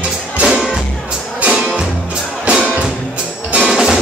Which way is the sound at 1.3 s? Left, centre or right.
Right.